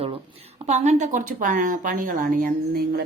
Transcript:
അപ്പോൾ അങ്ങനത്തെ കുറച്ച് പണികളാണ് ഞാൻ നിങ്ങളെ.